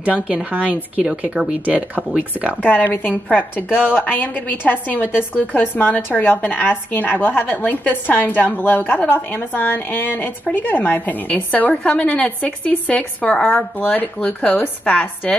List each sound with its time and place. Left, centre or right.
0.0 s speech: right
2.6 s a woman's voice: left
11.7 s speech: left